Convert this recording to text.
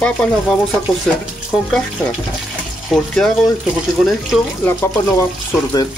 Papas las vamos a cocer con cáscara. ¿Por qué hago esto? Porque con esto la papa no va a absorber.